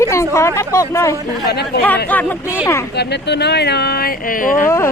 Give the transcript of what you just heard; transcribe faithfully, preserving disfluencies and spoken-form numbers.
พี่หนึ่งขอหน้าปกหน่อย ขอหน้าปก กอดกอดเมื่อกี้น่ะ ก่อนแม่ตู้น้อยหน่อยเออ โอ้